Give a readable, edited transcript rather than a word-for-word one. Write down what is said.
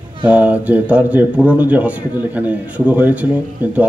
যে তার যে পুরনো যে হসপিটাল এখানে শুরু হয়েছিল, কিন্তু।